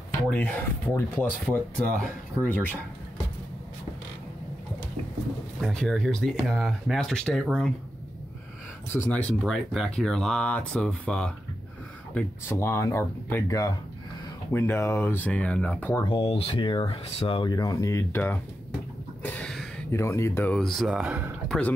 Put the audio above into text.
40 plus foot cruisers. Back here, here's the master stateroom. This is nice and bright back here. Lots of big salon or big windows and portholes here, so you don't need those prisms.